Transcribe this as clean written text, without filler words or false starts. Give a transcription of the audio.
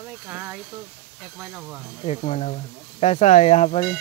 कहाँ आई तो एक महीना हुआ। एक महीना हुआ। कैसा है यहाँ पर?